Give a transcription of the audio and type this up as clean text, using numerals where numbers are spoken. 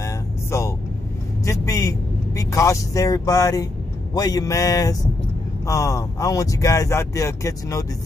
Man. So just be cautious, everybody. Wear your mask. I don't want you guys out there catching no disease.